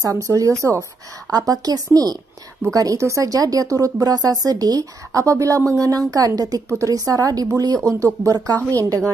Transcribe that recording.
Syamsul Yusof. Apa kes ni? Bukan itu saja, dia turut berasa sedih apabila mengenangkan detik Puteri Sarah dibuli untuk berkahwin dengan